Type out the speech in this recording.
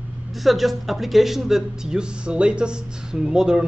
These are just applications that use the latest modern